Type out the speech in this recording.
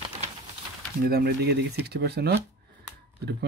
যদি আমরা এদিকে দেখি 60% অফ 0.